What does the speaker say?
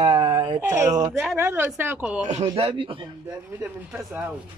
Ɛtare hɔ. Dada sɛ kɔ wɔ. Dabi, dabi, mi de mempɛ saa o.